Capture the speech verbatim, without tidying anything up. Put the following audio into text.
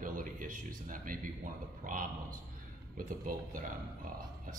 Issues, and that may be one of the problems with the boat that I'm uh,